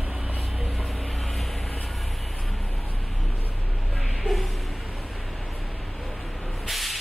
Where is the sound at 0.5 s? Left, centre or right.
Centre.